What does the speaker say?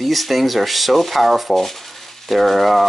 These things are so powerful. They're